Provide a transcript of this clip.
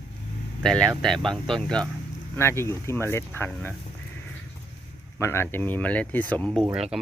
แต่แล้วแต่บางต้นก็น่าจะอยู่ที่เมล็ดพันธุ์นะ มันอาจจะมีเมล็ดที่สมบูรณ์แล้วก็